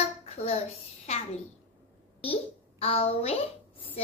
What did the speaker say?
Close family. We always.